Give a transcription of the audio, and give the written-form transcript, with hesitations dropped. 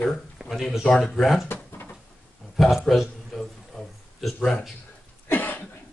Here. My name is Arnie Grant. I'm past president of this branch.